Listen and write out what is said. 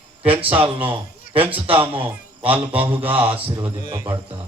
పెంచాలనో పెంచుతామో వాళ్ళు బహుగా ఆశీర్వదింపబడతారు.